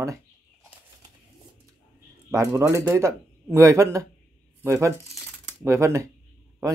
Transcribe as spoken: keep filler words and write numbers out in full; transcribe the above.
Này. Bản của nó lên tới tận mười phân đó, mười phân, mười phân này.